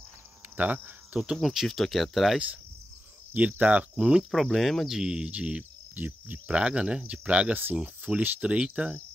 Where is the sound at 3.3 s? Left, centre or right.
Right.